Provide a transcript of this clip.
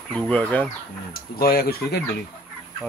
গুগা কেন? গয়া 21 করে কাটবো নি।